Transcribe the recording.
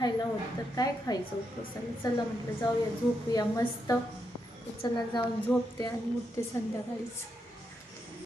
खायला होत तर काय खायचं उपवासाला. चला म्हटलं जाऊया, झोपूया मस्त. तर चला जाऊन झोपते आणि उठते संध्याकाळीच.